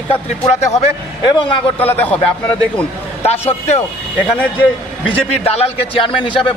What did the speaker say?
ত্রিপুরাতে হবে এবং আগরতলাতে হবে, আপনারা দেখুন। তা সত্ত্বেও এখানে যে বিজেপির দালালকে চেয়ারম্যান হিসাবে।